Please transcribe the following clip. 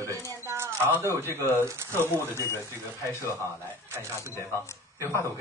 对，好，都有这个侧目的这个拍摄哈，来看一下正前方，这个话筒。